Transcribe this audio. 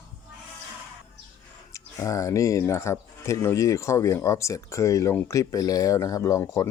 นี่นะครับเทคโนโลยีข้อเหวี่ยงออฟเซ็ตเคยลงคลิปไปแล้วนะครับ ลองค้น